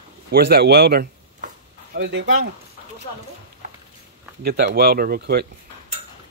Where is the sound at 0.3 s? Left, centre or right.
Right.